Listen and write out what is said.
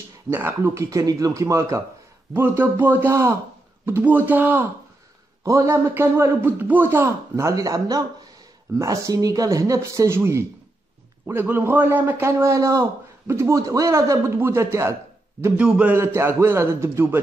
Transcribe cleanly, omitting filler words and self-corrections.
نعقلو كي كان يدير لهم كيما هكا بودا بودا بدبودا ولا ما كان والو بدبودا. نهار اللي لعبنا مع السينيغال هنا في 5 juillet، ولا يقول لهم غولا ما كان والو بدبودا. وين هذا بدبوده تاعك؟ دبدوبه هذا تاعك، وين هذا الدبدوبه؟